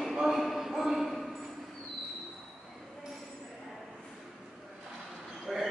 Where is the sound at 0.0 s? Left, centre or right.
Centre.